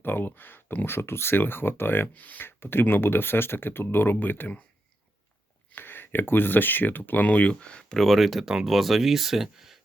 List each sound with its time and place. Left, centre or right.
0.0 s speech: left
5.7 s speech: left; by 9.8 s centre